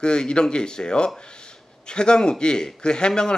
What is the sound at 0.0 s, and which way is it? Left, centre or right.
A man's voice, left.